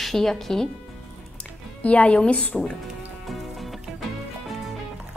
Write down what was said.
Chia aqui. E aí eu misturo.